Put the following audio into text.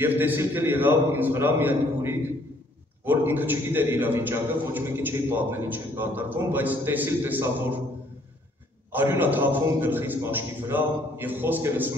Եւ տեսիլք էլ եղավ ինձ վրա մի հատ քուրիկ, որ ինքը չգիտեր իրավիճակը, ոչ մեկին չէի պատմել ինչ է կատարվում, բայց տեսիլք տեսավ, որ արյուն ա թափվում գլխից մաշկի վրա եւ խոսք է լսում։